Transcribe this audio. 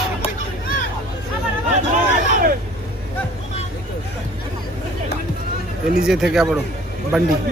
এলিজে থেকে আবারও বান্ডি।